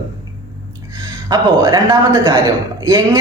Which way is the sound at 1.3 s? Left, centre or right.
Centre.